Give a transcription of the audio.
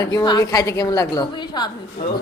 কি মুরগি খাইতে কেমন লাগলো? খুবই স্বাদ হয়েছে।